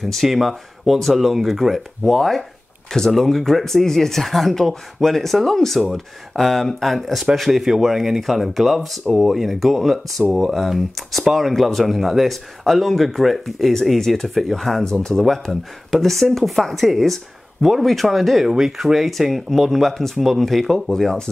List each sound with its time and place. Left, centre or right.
0.0 s speech: centre
20.9 s speech: centre